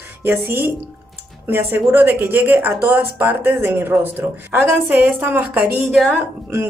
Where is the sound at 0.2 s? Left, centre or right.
Right.